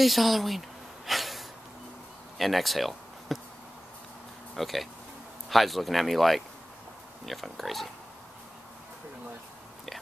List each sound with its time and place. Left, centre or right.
0.0 s a sound: centre
2.3 s speech: centre
4.6 s speech: centre